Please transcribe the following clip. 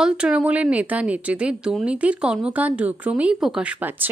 তৃণমূলের নেতা নেত্রীদের দুর্নীতির কর্মকাণ্ড ক্রমেই প্রকাশ পাচ্ছে।